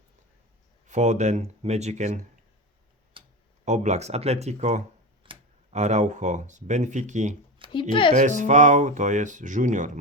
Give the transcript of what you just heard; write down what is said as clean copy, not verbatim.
Foden, Magician, Oblak z Atletico, Araujo z Benfiki i PSV to jest Junior.